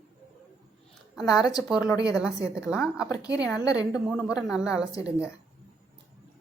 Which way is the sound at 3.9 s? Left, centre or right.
Centre.